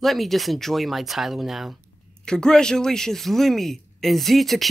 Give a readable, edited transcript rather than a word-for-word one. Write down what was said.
Let me just enjoy my title now. Congratulations, Lemmy and Z.